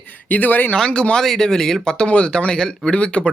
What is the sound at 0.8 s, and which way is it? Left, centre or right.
Speech, centre.